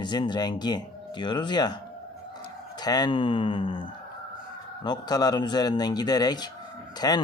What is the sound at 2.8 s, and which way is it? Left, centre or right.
Speech, centre.